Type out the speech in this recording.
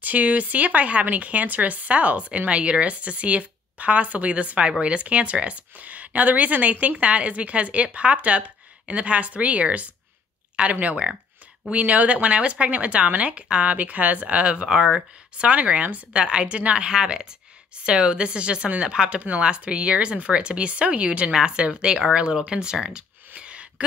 To see if I have any cancerous cells in my uterus, to see if possibly this fibroid is cancerous. Now, the reason they think that is because it popped up in the past 3 years out of nowhere. We know that when I was pregnant with Dominic, because of our sonograms, that I did not have it. So this is just something that popped up in the last 3 years, and for it to be so huge and massive, they are a little concerned.